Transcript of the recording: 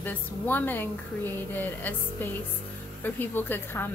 This woman created a space where people could come.